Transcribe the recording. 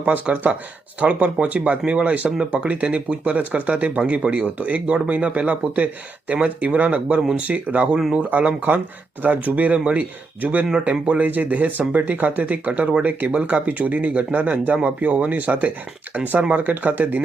તપાસ કરતા સ્થળ પર પહોંચી બાતમીવાળા ઈસમને પકડી તેની પૂછપરછ કરતા તે ભાંગી પડ્યો હતો. 1-1.5 મહિના પહેલા પોતે તેમજ ઇમરાન અકબર મુનશી, રાહુલ નૂર આલમ ખાન તથા જુબેરે મળી જુબેરનો ટેમ્પો લઈ જઈ દહેજ સંભેટી ખાતેથી કટર વડે કેબલ કાપી ચોરીની ઘટનાને અંજામ આપ્યો હોવાની સાથે અંસાર માર્કેટ ખાતે.